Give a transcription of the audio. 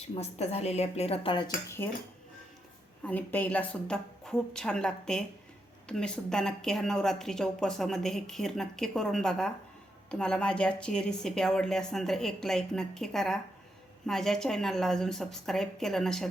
मस्त झालेली आपली रताळाची खीर आणि प्यायलासुद्धा खूप छान लागते. तुम्हीसुद्धा नक्की ह्या नवरात्रीच्या उपवासामध्ये हे खीर नक्की करून बघा. तुम्हाला माझी आजची रेसिपी आवडली असेल तर एक लाईक नक्की करा. माझ्या चॅनलला अजून सबस्क्राईब केलं नसेल.